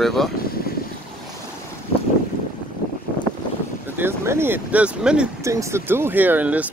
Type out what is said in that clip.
River. There's many things to do here in.